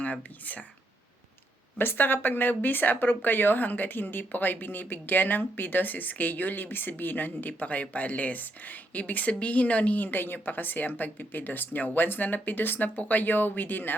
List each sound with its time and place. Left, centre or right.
0.0 s speech: left
1.8 s speech: left